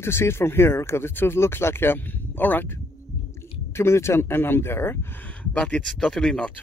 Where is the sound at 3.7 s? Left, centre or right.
Left.